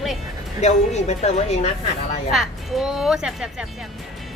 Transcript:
เลย เดี๋ยวอุ๋งอิงไปเติมมาเองนะขาดอะไรอ่ะ ค่ะ โอ้แซ่บแซ่บแซ่บแซ่บ